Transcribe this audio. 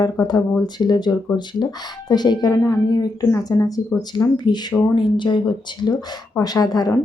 কথা বলছিল, জোর করছিল। তো সেই কারণে আমিও একটু নাচানাচি করছিলাম। ভীষণ এনজয় হচ্ছিল, অসাধারণ।